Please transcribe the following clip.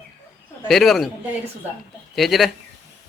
പേര് പറഞ്ഞു. എന്റെ പേര് സുധ. ചേച്ചിയുടെ?